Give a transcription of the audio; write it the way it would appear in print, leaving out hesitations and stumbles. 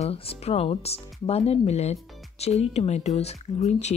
Sprouts, barnyard millet, cherry tomatoes, green chili.